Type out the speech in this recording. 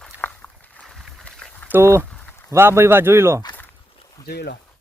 તો વાહ ભાઈ વાહ, જોઈ લો. જોઈ લો.